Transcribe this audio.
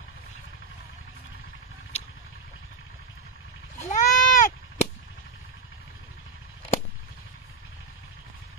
Black.